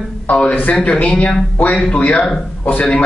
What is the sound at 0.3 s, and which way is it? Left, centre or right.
A man's voice, left.